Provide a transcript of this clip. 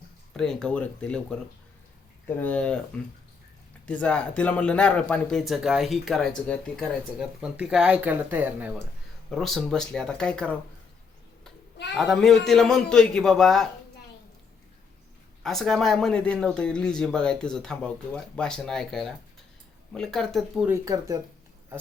प्रियंका उरकते लवकर. तर तिला म्हणलं नारळ पाणी प्यायचं का, ही करायचं का, ते करायचं का, पण ती काय ऐकायला तयार नाही बघा, रुसून बसली. आता काय करावं? आता मी तिला म्हणतोय की बाबा असं काय माझ्या मनात येत नव्हतं लिजिम बघाय तिचं थांबावं किंवा भाषण ऐकायला. म्हणलं करतात पुरी करतात.